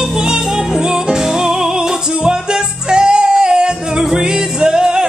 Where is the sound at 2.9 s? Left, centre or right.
Centre.